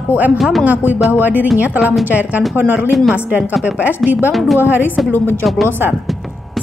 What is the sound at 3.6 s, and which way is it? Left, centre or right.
Speech, right.